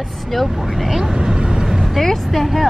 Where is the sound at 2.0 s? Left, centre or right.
Centre.